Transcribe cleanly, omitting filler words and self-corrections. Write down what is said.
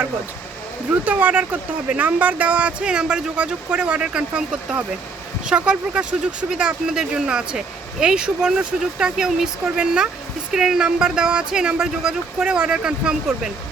গজ। দ্রুত অর্ডার করতে হবে, নাম্বার দেওয়া আছে, এই নাম্বারে যোগাযোগ করে অর্ডার কনফার্ম করতে হবে। সকল প্রকার সুযোগ সুবিধা আপনাদের জন্য আছে, এই সুবর্ণ সুযোগটা কেউ মিস করবেন না। স্ক্রিনে নাম্বার দেওয়া আছে, এই নাম্বারে যোগাযোগ করে অর্ডার কনফার্ম করবেন।